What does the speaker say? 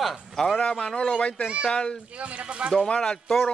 Ahora Manolo va a intentar domar al toro.